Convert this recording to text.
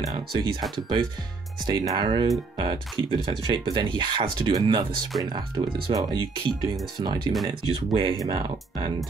Now. So he's had to both stay narrow to keep the defensive shape, but then he has to do another sprint afterwards as well. And you keep doing this for 90 minutes. You just wear him out. And